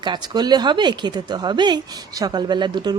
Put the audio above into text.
কাজ করলে হবে, খেতে তো হবেই। সকালবেলা দুটো।